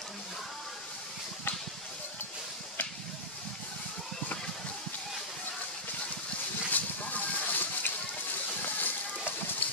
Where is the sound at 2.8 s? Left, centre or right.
Left.